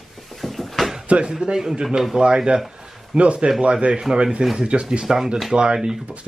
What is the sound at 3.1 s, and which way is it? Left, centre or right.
Speech, right.